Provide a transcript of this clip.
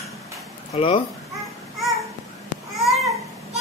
Halo?